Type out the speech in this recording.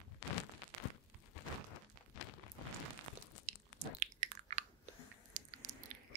(no speech)